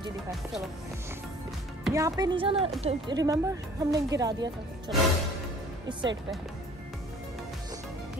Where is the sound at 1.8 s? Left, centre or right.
Centre.